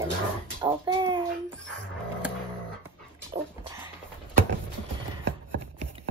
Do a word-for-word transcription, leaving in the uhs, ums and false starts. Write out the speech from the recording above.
Opens. Oh.